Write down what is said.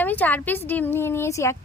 আমি 4 পিস ডিম নিয়ে নিয়েছি। একটা।